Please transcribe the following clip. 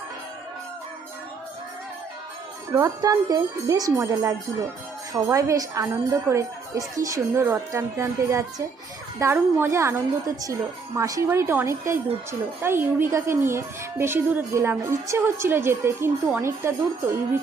রথ টানতে বেশ মজা লাগছিল, সবাই বেশ আনন্দ করে বেশ কী সুন্দর রথ টানতে টানতে যাচ্ছে, দারুণ মজা আনন্দ তো ছিল। মাসির বাড়িটা অনেকটাই দূর ছিল, তাই ইউভিকাকে নিয়ে বেশি দূর গেলাম না। ইচ্ছে হচ্ছিলো যেতে, কিন্তু অনেকটা দূর তো।